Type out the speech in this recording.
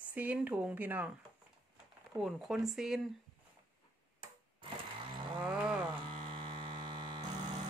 ซีลถุงพี่น้อง พู้นคนซีล อ๋อ